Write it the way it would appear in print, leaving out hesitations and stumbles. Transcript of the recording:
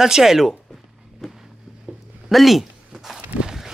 Dal cielo. Da lì.